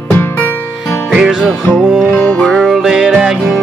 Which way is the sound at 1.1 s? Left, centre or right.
Centre.